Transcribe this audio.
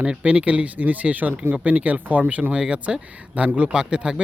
ধানের panicle initiation কিংবা panicle formation হয়ে গেছে, ধানগুলো পাকতে থাকবে।